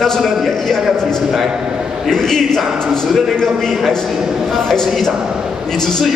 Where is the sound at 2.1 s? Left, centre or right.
Centre.